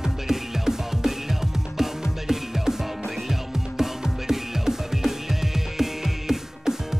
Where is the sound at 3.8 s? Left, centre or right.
Centre.